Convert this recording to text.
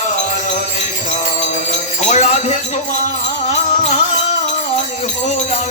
আমার রাধে তোমার হলাম।